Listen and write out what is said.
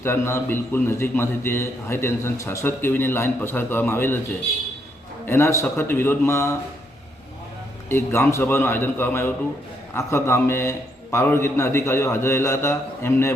વિસ્તારના બિલકુલ નજીકમાંથી જે હાઈ ટેન્શન 66 કેવીની લાઇન પસાર કરવામાં આવેલ છે, એના સખત વિરોધમાં એક ગામ સભાનું આયોજન કરવામાં આવ્યું હતું. આખા ગામે પાવર ગ્રીડના અધિકારીઓ હાજર રહેલા હતા. એમને.